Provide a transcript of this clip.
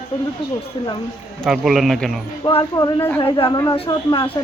পর্যন্ত তো পড়ছিলাম। তার বললেন না কেন? আর পরে নাই ভাই, জানো না সৎ মা।